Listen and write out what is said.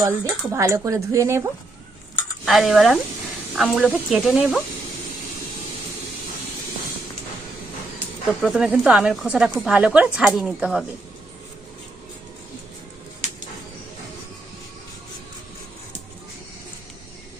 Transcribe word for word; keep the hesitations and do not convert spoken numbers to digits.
জল দিয়ে খুব ভালো করে ধুয়ে নেব। আর এবার আমি আমগুলোকে কেটে নেব। তো প্রথমে কিন্তু আমের খোসাটা খুব ভালো করে ছাড়িয়ে নিতে হবে।